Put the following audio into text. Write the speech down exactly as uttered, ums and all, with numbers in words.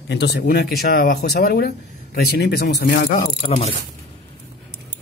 Entonces, una vez que ya bajó esa válvula, recién empezamos a mirar acá a buscar la marca.